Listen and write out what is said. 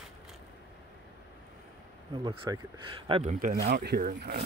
It looks like I haven't been out here in